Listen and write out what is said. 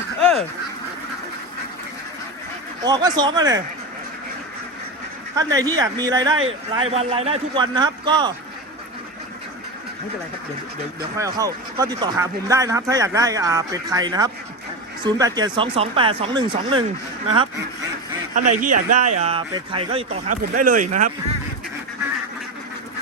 เออ ออกมาสองกันเลย ท่านใดที่อยากมีรายได้รายวันรายได้ทุกวันนะครับ ก็ ไม่เป็นไรครับเดี๋ยวค่อยเอาเข้า ก็ติดต่อหาผมได้นะครับ ถ้าอยากได้เป็ดไข่นะครับ 0872282121 นะครับ ท่านใดที่อยากได้เป็ดไข่ก็ติดต่อหาผมได้เลยนะครับ